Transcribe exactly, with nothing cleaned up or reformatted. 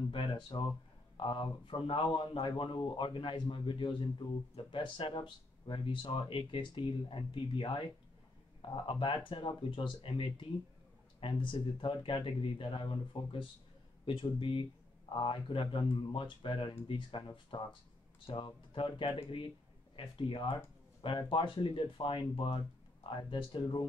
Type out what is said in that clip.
Better. So uh, from now on, I want to organize my videos into the best setups, where we saw A K Steel and P B I, uh, a bad setup which was M A T, and this is the third category that I want to focus, which would be uh, I could have done much better in these kind of stocks. So the third category, F T R, where I partially did fine, but I, there's still room.